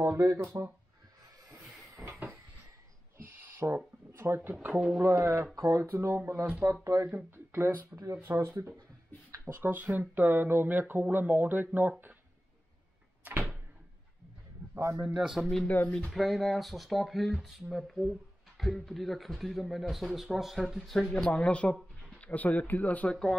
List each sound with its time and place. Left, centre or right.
0.0 s speech: right
1.6 s a sound: centre
3.3 s a sound: right
3.6 s speech: right
4.6 s speech: right
4.9 s speech: right
6.6 s speech: right
8.0 s speech: right
8.3 s speech: right
13.2 s door: right
15.1 s speech: centre
21.3 s speech: centre